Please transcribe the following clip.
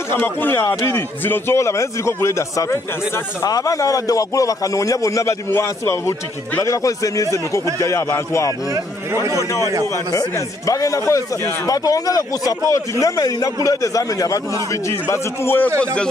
20 zino zolaba naye ziriko grader 3. Abaana babadde waggulu bakanoonya bonna bali wansi bababutikidde. Bagenda kukozesa emyezi emeka okuggyayo abantu abo? Bagenda kukozesa batwongere ku support. NEMA erina grader ezamenya abantu mu Lubigi, bazituweeko.